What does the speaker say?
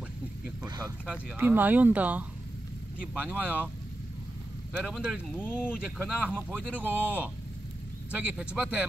이거 다 어떻게 하지? 비 많이 온다. 비 많이 와요. 자, 여러분들 무 이제 근황 한번 보여드리고 저기 배추밭에.